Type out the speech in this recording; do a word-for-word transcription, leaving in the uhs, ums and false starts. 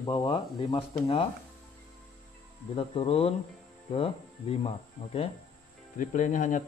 Bawah lima setengah, bila turun ke lima. Okey. Triplay ini hanya.